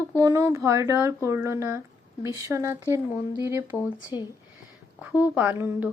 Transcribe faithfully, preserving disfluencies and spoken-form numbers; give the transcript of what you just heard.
কোনো ভয়ডর করল না। বিশ্বনাথের মন্দিরে পৌঁছে খুব আনন্দ।